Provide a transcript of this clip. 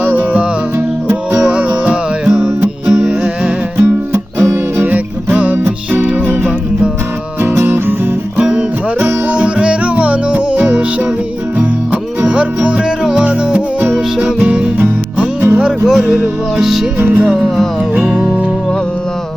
আল্লাহ, ও আল্লাহ, আমি এক পাপিষ্ঠ বান্দা। আন্ধারপুরের মানুষ আমি, আন্ধারপুরের মানুষ আমি, আন্ধার ঘরের বাসিন্দা। ও আল্লাহ।